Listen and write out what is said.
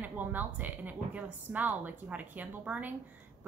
It will melt it and it will give a smell like you had a candle burning.